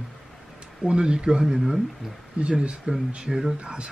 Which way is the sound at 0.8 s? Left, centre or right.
Right.